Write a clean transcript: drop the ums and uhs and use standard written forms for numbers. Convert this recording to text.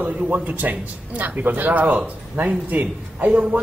Do you want to change? No. Because there are a lot. 19. I don't want.